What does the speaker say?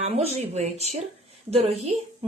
А може й вечір, дорогі.